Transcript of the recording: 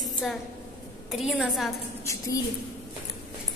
Месяца 3 назад, 4.